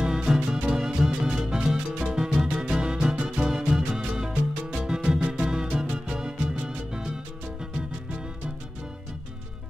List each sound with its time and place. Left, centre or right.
0.0 s music: centre
2.4 s music: right